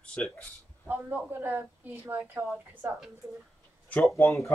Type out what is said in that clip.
6. I'm not going to use my card because that one's going to... Drop one card.